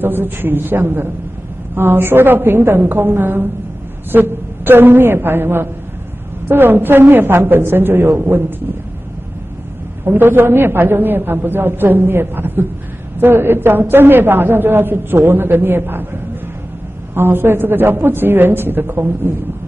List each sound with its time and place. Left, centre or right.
0.0 s a woman's voice: right
10.0 s a woman's voice: right
17.1 s a woman's voice: right